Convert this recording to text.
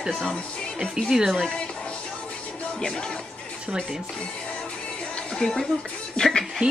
This song. It's easy to like. Yeah, me too. To like dance to. Okay, Ryeowook.